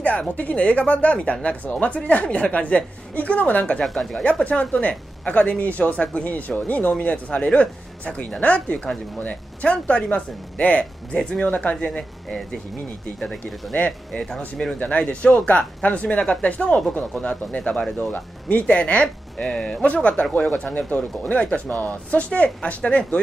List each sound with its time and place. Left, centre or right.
0.4 s speech: left
3.8 s speech: centre
4.5 s speech: left
11.7 s speech: centre
13.2 s speech: centre
13.7 s speech: left
14.3 s speech: centre
14.8 s speech: left